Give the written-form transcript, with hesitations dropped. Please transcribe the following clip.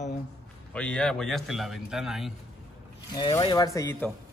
Oye, ya abollaste la ventana ahí. Va a llevar sellito.